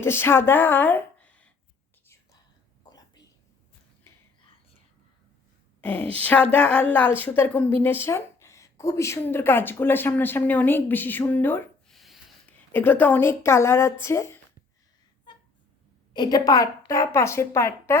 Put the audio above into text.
এটা সাদা আর গোলাপি, সাদা আর লাল সুতার কম্বিনেশন, খুবই সুন্দর কাজগুলো সামনাসামনি অনেক বেশি সুন্দর। এগুলো তো অনেক কালার আছে। এটা পাড়টা, পাশের পাড়টা।